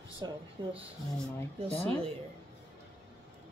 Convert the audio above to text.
So I like you'll see later.